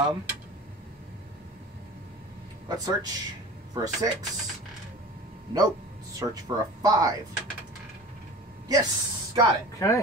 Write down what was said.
Let's search for a 6. Nope. Search for a 5. Yes! Got it. Okay.